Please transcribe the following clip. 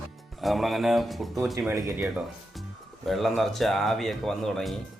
നമ്മളങ്ങനെ പുട്ടുകുറ്റി മേളിൽ കയറ്റി കേട്ടോ. വെള്ളം നിറച്ച് ആവിയൊക്കെ വന്നു തുടങ്ങി.